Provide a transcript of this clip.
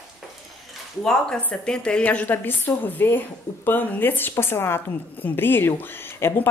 O álcool 70, ele ajuda a absorver o pano nesses porcelanato com brilho. É bom.